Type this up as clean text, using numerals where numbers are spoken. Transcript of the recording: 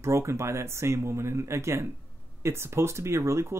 Broken by that same woman. And again, it's supposed to be a really cool